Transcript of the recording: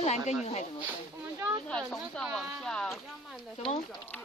蓝跟云海怎么分？我们就要等那个往下。比较慢的。什么？